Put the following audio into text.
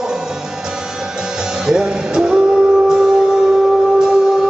En